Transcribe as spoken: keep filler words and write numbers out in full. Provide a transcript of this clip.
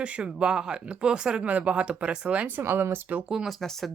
Що багато посеред мене багато переселенців, але ми спілкуємось, нас все.